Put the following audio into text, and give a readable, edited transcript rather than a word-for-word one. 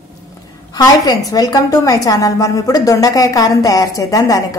Hi friends, welcome to my channel. మనం ఇప్పుడు దొండకాయ కారం తయారు చేద్దాం. దానికి